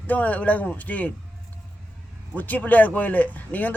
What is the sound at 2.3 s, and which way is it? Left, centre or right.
Speech, left.